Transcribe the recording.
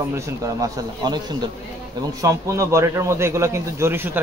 Combination করা, মাশাআল্লাহ অনেক সুন্দর। এবং সম্পূর্ণ বডিটার মধ্যে এগুলো কিন্তু জরি সুতার।